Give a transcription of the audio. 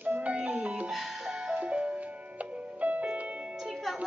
Breathe. Take that